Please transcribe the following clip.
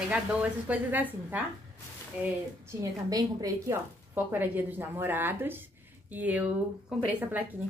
Carregador, essas coisas assim, tá? Tinha também, comprei aqui, ó. Foco era Dia dos Namorados. E eu comprei essa plaquinha.